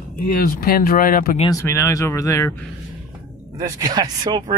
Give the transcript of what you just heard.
He was pinned right up against me. Now he's over there. This guy's over